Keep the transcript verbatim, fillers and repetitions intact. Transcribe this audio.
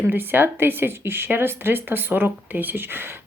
Сімдесят тисяч і ще раз триста сорок тисяч.